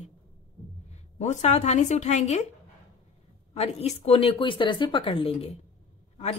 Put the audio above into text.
बहुत सावधानी से उठाएंगे और इस कोने को इस तरह से पकड़ लेंगे और